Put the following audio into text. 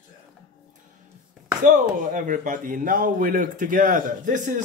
So everybody, now we look together. This is